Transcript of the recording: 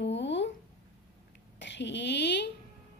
2, 3.